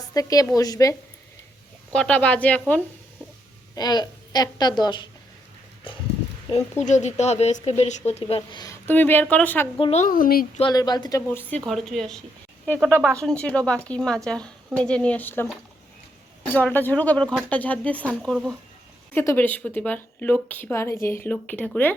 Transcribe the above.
আস্তে কে বসবে? কটা বাজে এখন? 1:10। পুজো দিতে হবে আজকে বৃহস্পতিবার। তুমি বের করো শাকগুলো, আমি জলের বালতিটা ভরছি, ঘরে ধুয়ে আসি। এই কটা বাসন ছিল বাকি মাজার, মেজে নিয়ে আসলাম। জলটা ঝরুক, এবার ঘরটা ঝাড় দিয়ে স্নান করবো। আজকে তো বৃহস্পতিবার, লক্ষ্মীবার, এই যে লক্ষ্মী ঠাকুরের।